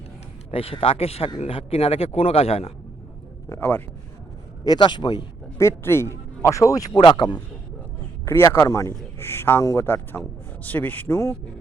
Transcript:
তাই সে তাকে সাক্ষী না রেখে কোনো কাজ হয় না। আবার এতস্মৈ পিতৃ অশৌচ পুরাকম ক্রিয়াকর্মাণি সাঙ্গতার্থং শ্রী বিষ্ণু।